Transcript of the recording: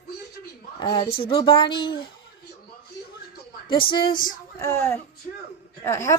This is Blue Bonnie. This is have.